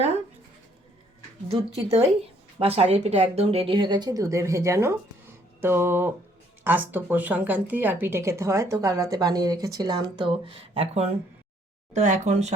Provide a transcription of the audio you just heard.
দুধ চিতই বা সাজের পিঠা একদম রেডি হয়ে গেছে, দুধে ভেজানো। তো আজ তো পৌষ সংক্রান্তি, আর পিঠে খেতে হয়, তো কাল রাতে বানিয়ে রেখেছিলাম। তো এখন।